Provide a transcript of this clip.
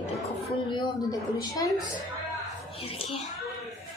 देखो full view of the decorations, ये देखिए।